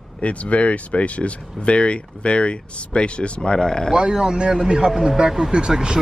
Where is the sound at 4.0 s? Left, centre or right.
Right.